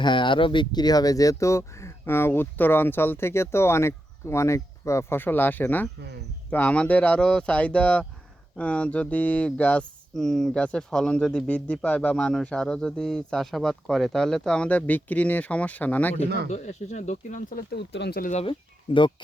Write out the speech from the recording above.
হ্যাঁ, আরও বিক্রি হবে, যেহেতু উত্তর অঞ্চল থেকে তো অনেক অনেক ফসল আসে না, তো আমাদের আরও চাহিদা যদি গাছের ফলন যদি বৃদ্ধি পায় বা মানুষ আরও যদি চাষাবাদ করে, তাহলে তো আমাদের বিক্রি নিয়ে সমস্যা না, নাকি? দক্ষিণ অঞ্চলের থেকে উত্তর অঞ্চলে যাবে। দক্ষিণ।